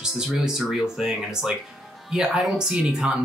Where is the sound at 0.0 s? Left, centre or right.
Centre.